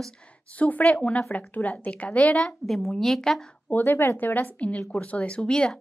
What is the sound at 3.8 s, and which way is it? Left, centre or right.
A woman's voice, left.